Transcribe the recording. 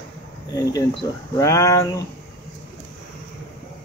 And you can run.